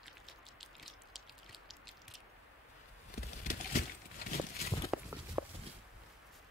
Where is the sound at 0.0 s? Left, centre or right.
Centre.